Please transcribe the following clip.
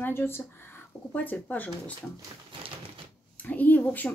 Найдется покупатель, пожалуйста. И, в общем,